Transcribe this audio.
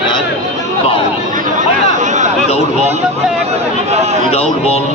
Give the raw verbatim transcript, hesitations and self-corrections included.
Foul, without ball, without ball.